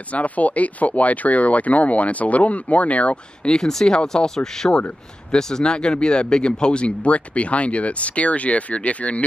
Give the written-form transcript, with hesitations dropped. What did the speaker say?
It's not a full 8-foot wide trailer like a normal one. It's a little more narrow, and you can see how it's also shorter. This is not going to be that big imposing brick behind you that scares you if you're new.